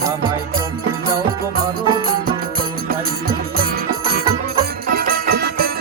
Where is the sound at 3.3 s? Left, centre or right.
Right.